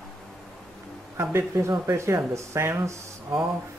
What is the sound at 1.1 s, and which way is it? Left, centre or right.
Speech, right.